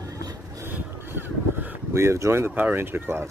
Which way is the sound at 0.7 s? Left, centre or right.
Right.